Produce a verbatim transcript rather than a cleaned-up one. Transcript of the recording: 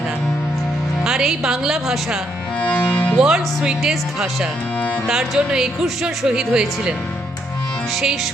না। আর এই বাংলা ভাষা ওয়ার্ল্ড সুইটেস্ট ভাষা, তার জন্য একুশ জন শহীদ হয়েছিলেন। সেই।